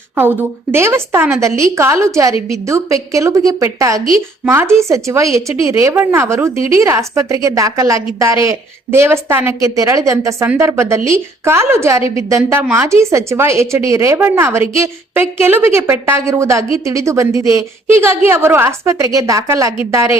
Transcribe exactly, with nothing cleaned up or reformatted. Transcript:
ಹೌದು, ದೇವಸ್ಥಾನದಲ್ಲಿ ಕಾಲು ಜಾರಿ ಬಿದ್ದು ಪೆಕ್ಕೆಲುಬಿಗೆ ಪೆಟ್ಟಾಗಿ ಮಾಜಿ ಸಚಿವ ಎಚ್ ಡಿ ರೇವಣ್ಣ ಅವರು ದಿಢೀರ್ ಆಸ್ಪತ್ರೆಗೆ ದಾಖಲಾಗಿದ್ದಾರೆ. ದೇವಸ್ಥಾನಕ್ಕೆ ತೆರಳಿದಂತ ಸಂದರ್ಭದಲ್ಲಿ ಕಾಲು ಜಾರಿ ಬಿದ್ದಂತ ಮಾಜಿ ಸಚಿವ ಎಚ್ ಡಿ ರೇವಣ್ಣ ಅವರಿಗೆ ಪೆಕ್ಕೆಲುಬಿಗೆ ಪೆಟ್ಟಾಗಿರುವುದಾಗಿ ತಿಳಿದು ಬಂದಿದೆ. ಹೀಗಾಗಿ ಅವರು ಆಸ್ಪತ್ರೆಗೆ ದಾಖಲಾಗಿದ್ದಾರೆ.